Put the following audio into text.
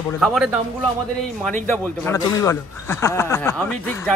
খাবারের দামগুলো আমাদের এই মানিকদা বলতে পারবে। তুমি বলো। হ্যাঁ, আমি ঠিক।